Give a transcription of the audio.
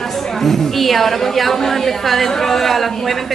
Y ahora pues ya vamos a empezar dentro de a las 9.